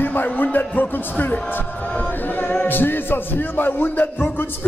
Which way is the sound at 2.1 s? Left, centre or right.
Left.